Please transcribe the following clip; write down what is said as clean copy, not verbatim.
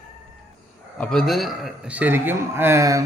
അപ്പോൾ ഇത് ശരിക്കും.